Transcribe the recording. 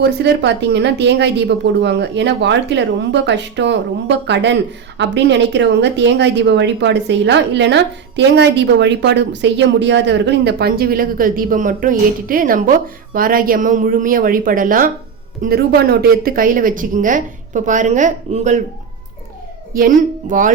ஒரு சிலர் பார்த்தீங்கன்னா தேங்காய் தீபம் போடுவாங்க. ஏன்னா வாழ்க்கையில் ரொம்ப கஷ்டம், ரொம்ப கடன் அப்படின்னு நினைக்கிறவங்க தேங்காய் தீப வழிபாடு செய்யலாம். இல்லைன்னா தேங்காய் தீப வழிபாடு செய்ய முடியாதவர்கள் இந்த பஞ்ச விளக்குகள் தீபம் மட்டும் ஏற்றிட்டு நம்ம வாராகி அம்மா முழுமையாக வழிபடலாம். இந்த ரூபா நோட்டை எடுத்து கையில் வச்சுக்கோங்க. இப்போ பாருங்கள், உங்கள் என்.